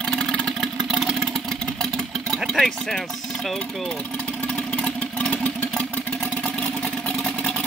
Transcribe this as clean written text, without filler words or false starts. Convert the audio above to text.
That thing sounds so cool.